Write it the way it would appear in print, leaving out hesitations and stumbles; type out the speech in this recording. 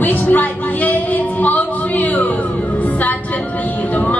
Which radiates all thrills. Certainly the